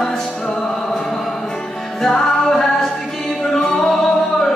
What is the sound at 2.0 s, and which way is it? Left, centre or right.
Music, centre.